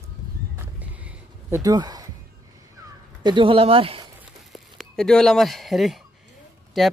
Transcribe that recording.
এইটো হ'ল আমাৰ হেৰি টেপ।